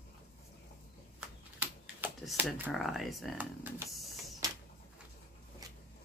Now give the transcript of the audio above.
Distant Horizons.